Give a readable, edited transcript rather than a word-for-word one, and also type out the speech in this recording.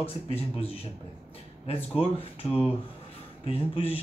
से pigeon position पे। Let's go to pigeon position.